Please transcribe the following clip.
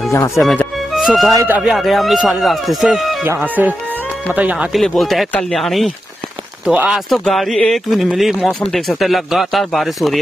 यहाँ से हमें। सो गाइस अभी आ गए हम इस वाले रास्ते से, यहाँ से मतलब यहाँ के लिए बोलते हैं कल्याणी। तो आज तो गाड़ी एक भी नहीं मिली, मौसम देख सकते हैं लगातार बारिश हो रही है।